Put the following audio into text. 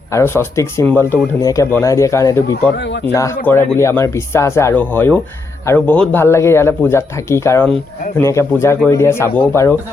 আৰু স্বস্তিক চিম্বলটো ধুনীয়াকৈ বনাই দিয়ে, কাৰণ এইটো বিপদ নাশ কৰে বুলি আমাৰ বিশ্বাস আছে আৰু হয়ো। আৰু বহুত ভাল লাগে ইয়াতে পূজাত থাকি, কাৰণ ধুনীয়াকৈ পূজা কৰি দিয়ে, চাবও পাৰোঁ।